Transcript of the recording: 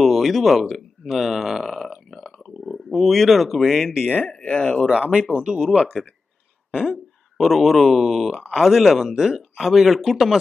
இதுவாகுது, உயிரணுக்கு வேண்டிய ஒரு அமைப்பை வந்து உருவாக்குது. ஒரு ஒரு அதில் வந்து அவைகள் கூட்டமாக.